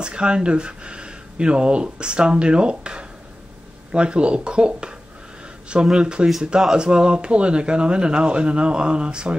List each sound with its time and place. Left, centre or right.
0.0 s speech: right